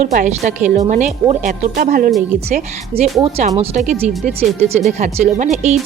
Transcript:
পায়েসটা খেলো, মানে ওর এতটা ভালো লেগেছে যে ও চামচটাকে জিভ দিয়ে চেটে চেটে খাচ্ছিলো। মানে এই।